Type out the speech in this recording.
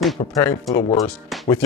Preparing for the worst with